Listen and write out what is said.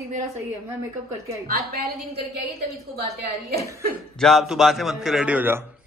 मेरा सही है, मैं मेकअप करके आई। आज पहले दिन करके आई है तभी इसको बातें आ रही है। जा अब तू बातें मत कर, रेडी हो जा।